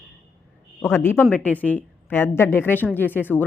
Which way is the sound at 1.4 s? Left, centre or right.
Left.